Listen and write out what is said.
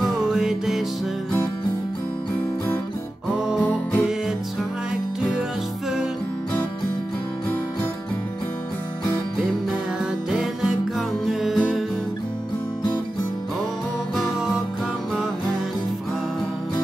Et æsel og et trækdyrsføl. Hvem er denne konge, og hvor kommer han fra?